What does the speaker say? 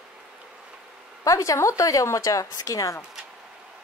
バビちゃん、持っといで、おもちゃ好きなの。